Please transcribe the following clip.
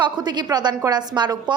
পক্ষ থেকে প্রদান করা স্মারক।